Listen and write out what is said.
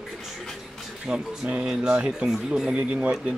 May lahi tong blue, nagiging white din.